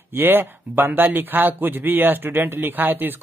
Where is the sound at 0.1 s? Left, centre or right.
Right.